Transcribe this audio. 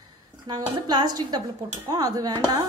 நாங்கள் வந்து பிளாஸ்டிக் டப்பில் போட்டிருக்கோம், அது வேண்டாம்.